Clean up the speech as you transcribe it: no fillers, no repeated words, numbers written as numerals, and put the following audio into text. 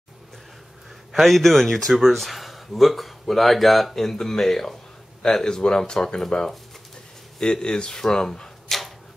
How you doing, YouTubers? Look what I got in the mail. That is what I'm talking about. It is from